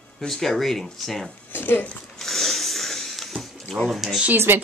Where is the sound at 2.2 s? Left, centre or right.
Centre.